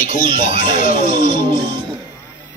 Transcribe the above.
দেখুন মহারাজ।